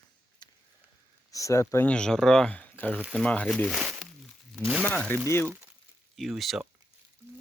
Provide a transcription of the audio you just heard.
Серпень, жара, кажуть, нема грибів. Нема грибів і все.